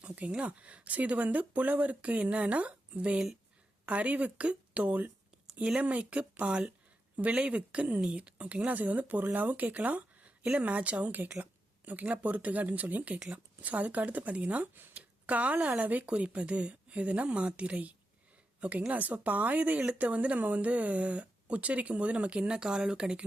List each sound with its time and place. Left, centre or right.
0.3 s speech: right